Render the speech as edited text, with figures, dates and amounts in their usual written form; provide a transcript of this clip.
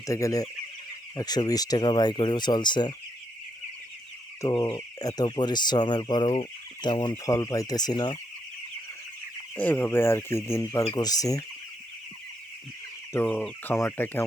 গেলে 120 টাকা পাইকারিও চলছে। তো এত পরিশ্রমের পরেও তেমন ফল পাইতেছি না। এইভাবে আর কি দিন পার করছি। তো খামারটা কেমন?